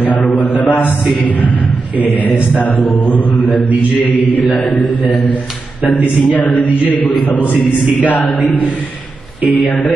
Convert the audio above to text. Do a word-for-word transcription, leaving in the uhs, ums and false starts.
Carlo Guardabassi, che è stato un D J, l'antesignano del D J con i famosi dischi caldi, e Andrea.